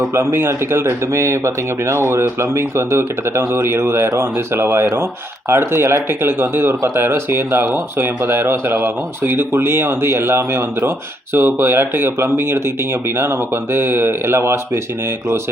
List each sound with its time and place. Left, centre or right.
0.1 s speech: right